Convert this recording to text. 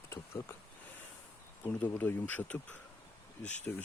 Toprak. Bunu da burada yumuşatıp işte.